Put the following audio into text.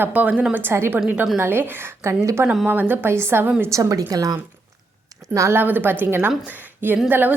தப்பை வந்து நம்ம சரி பண்ணிட்டோம்னாலே கண்டிப்பாக நம்ம வந்து பைசாவை மிச்சம் பிடிக்கலாம். நாலாவது பார்த்திங்கன்னா, எந்தளவு.